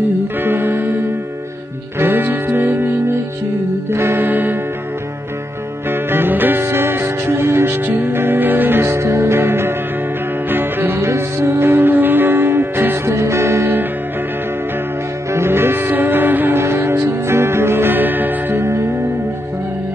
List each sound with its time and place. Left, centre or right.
0.4 s music: right
2.0 s music: right
3.9 s music: right
5.9 s music: right
7.8 s music: right
11.1 s music: right
13.1 s music: right
15.3 s music: right
18.6 s music: right